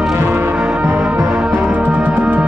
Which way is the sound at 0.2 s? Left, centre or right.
Right.